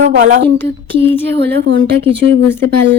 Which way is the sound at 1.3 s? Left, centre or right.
Right.